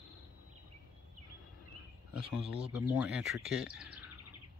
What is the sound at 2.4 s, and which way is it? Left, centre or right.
Speech, centre.